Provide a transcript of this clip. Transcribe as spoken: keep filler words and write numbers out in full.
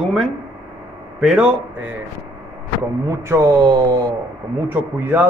Pero eh, con mucho, con mucho cuidado.